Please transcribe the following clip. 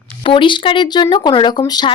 পরিষ্কারের জন্য কোনো রকম সার।